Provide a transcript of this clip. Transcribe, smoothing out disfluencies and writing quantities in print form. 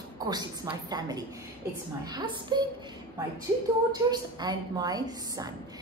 Of course, it's my family. It's my husband, my two daughters, and my son.